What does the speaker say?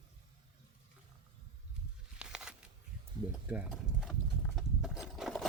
เบิกกล้า